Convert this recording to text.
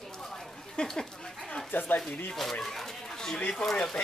Just like delivery. Delivery.